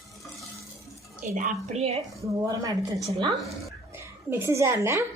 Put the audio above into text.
இதை அப்படியே ஓரமாக எடுத்து வச்சிடலாம். மிக்ஸி ஜாரில்.